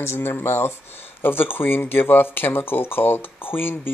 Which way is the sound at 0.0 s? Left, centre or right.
Left.